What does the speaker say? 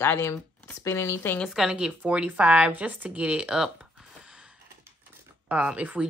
I didn't spend anything. It's going to get 45 just to get it up. If we